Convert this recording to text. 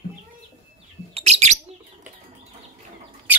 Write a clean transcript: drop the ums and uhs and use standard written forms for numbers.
(no speech)